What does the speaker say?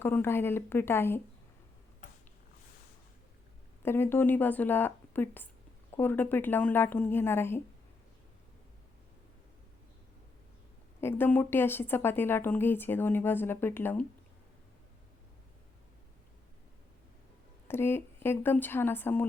करून राहिलेले पीठ आहे. तर मी दोन्ही बाजूला पीठ कोरडं पीठ लावून लाटून घेणार आहे. एकदम मोठी अशी चपाती लाटून घ्यायची आहे दोन्ही बाजूला पीठ लावून. तरी एकदम छान असा.